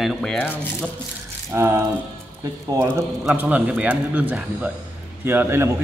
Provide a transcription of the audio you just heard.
Này nó bé gấp cái to nó gấp 5-6 lần cái bé, nó đơn giản như vậy. Thì đây là một cái.